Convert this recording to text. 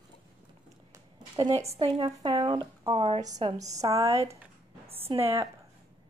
The next thing I found are some side snap.